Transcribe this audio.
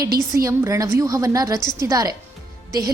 DCM ರಣವ್ಯೂಹವನ್ನ ರಚಿಸುತ್ತಿದ್ದಾರೆ. Delhi.